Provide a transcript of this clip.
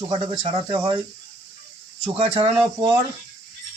চোকাটাকে ছাড়াতে হয়। চোকা ছাড়ানোর পর।